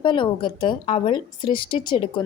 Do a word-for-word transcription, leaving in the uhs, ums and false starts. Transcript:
ലോകത്ത് അവൾ സൃഷ്ടിച്ചെടുക്കുന്ന.